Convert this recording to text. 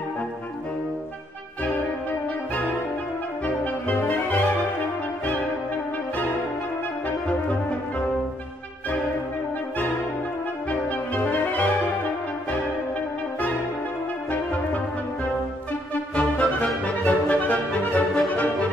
(no speech)